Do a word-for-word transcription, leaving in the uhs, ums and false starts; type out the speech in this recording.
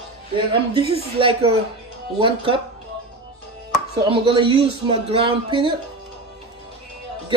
Then um, this is like a one cup. So I'm gonna use my ground peanut.